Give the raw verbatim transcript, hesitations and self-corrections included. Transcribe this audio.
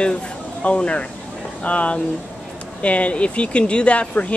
Owner. Um, and if you can do that for him,